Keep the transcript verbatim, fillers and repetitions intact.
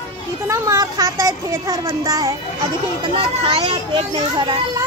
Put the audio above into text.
इतना मार खाता है, थेथर बंदा है। और देखिए इतना खाया पेट नहीं भरा।